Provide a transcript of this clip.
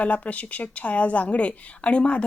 कला प्रशिक्षक छाया जांगडे आणि माधव.